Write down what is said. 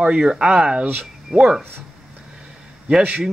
Are your eyes worth? Yes, you can